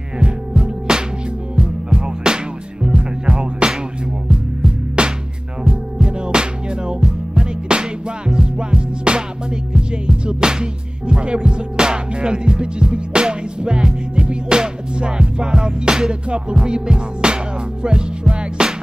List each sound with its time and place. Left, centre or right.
0.6 s music: centre